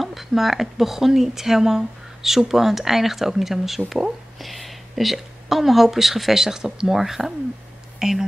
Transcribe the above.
Maar het begon niet helemaal soepel en het eindigde ook niet helemaal soepel. Dus al mijn hoop is gevestigd op morgen. En